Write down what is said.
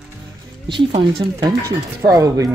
She finds some Frenchie. It's probably.